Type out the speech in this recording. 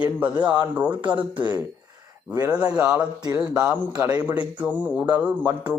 என்பது ஆன்றோர் கருத்து. விரத காலத்தில் நாம் கடைபிடிக்கும் உடல் மற்றும்